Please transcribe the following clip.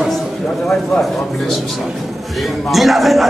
Il avait.